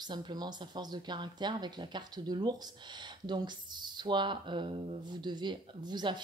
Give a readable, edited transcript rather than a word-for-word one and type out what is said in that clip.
Simplement sa force de caractère avec la carte de l'ours. Donc soit vous devez vous affirmer.